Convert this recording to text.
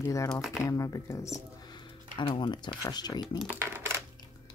Do that off camera because I don't want it to frustrate me.